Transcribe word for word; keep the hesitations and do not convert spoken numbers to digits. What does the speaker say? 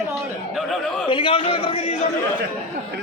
పెళ్లి కావాల్సిన ఇద్దరికి తీసుకోండి.